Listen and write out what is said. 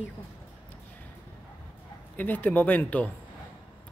En este momento,